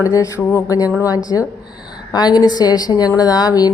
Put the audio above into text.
Shoe ഒക്കെ ഞങ്ങൾ വാങ്ങിച്ചു. വാങ്ങിയതിന് ശേഷം ഞങ്ങളിതാ.